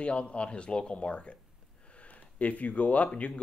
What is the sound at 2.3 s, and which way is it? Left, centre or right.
Speech, left.